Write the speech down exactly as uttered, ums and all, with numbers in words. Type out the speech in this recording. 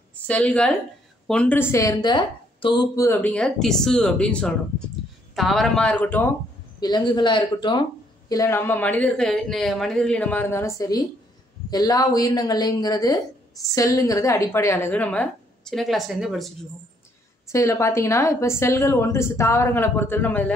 செல்கள் ஒன்று சேர்ந்த தொகுப்பு அப்படிங்கிற திசு அப்படின்னு சொல்கிறோம். தாவரமாக இருக்கட்டும், விலங்குகளாக இருக்கட்டும், இல்லை நம்ம மனிதர்கள் மனிதர்கள் இனமாக இருந்தாலும் சரி, எல்லா உயிரினங்கள்லையுங்கிறது செல்லுங்கிறது அடிப்படை அலகு. நம்ம சின்ன கிளாஸ்லேருந்தே படிச்சுட்டு இருக்கோம். ஸோ இதில் பார்த்தீங்கன்னா இப்போ செல்கள் ஒன்று தாவரங்களை பொறுத்தவரை நம்ம இதில்.